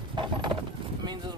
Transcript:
It means it's